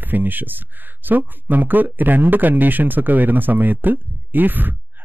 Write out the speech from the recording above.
Finishes. So നമുക്ക് രണ്ട് conditions ഒക്കെ വരുന്ന സമയത്ത് ഇഫ്